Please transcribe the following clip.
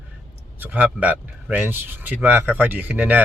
สุขภาพแบต range คิดว่าค่อยๆดีขึ้นแน่ๆ